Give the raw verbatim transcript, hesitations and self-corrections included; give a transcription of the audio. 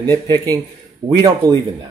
Nitpicking. We don't believe in that.